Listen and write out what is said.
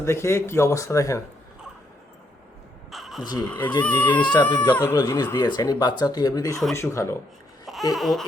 দেখে কি অবস্থা দেখেন। জি, এই যে যে জিনিসটা আপনি যতগুলো জিনিস দিয়েছেন, এই বাচ্চা তো এমনিতেই শরীর শুকানো।